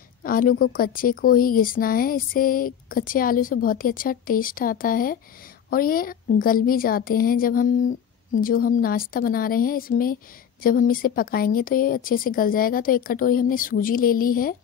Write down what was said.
आलू को कच्चे को ही घिसना है, इससे कच्चे आलू से बहुत ही अच्छा टेस्ट आता है और ये गल भी जाते हैं। जब हम नाश्ता बना रहे हैं इसमें जब हम इसे पकाएंगे तो ये अच्छे से गल जाएगा। तो एक कटोरी हमने सूजी ले ली है।